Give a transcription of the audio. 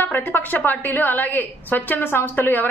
ప్రతిపక్ష పార్టీలు అలాగే స్వచ్ఛంద సంస్థలు.